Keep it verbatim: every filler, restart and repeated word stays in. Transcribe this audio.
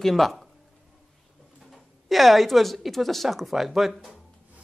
Him back. Yeah, it was, it was a sacrifice, but.